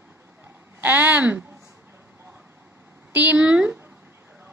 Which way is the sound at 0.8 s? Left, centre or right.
Right.